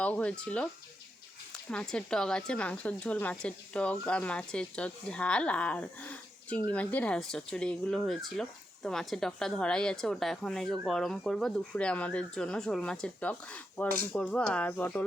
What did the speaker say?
টক হয়েছিল, মাছের টক আছে, মাংসের ঝোল, মাছের টক আর মাছের ঝাল আর চিংড়ি মাছ দিয়ে ঢ্যাঁড়স চচ্চড়ি, এগুলো হয়েছিল। তো মাছের টকটা ধরাই আছে, ওটা এখন এই যে গরম করব দুপুরে আমাদের জন্য শোল মাছের টক গরম করব। আর পটল।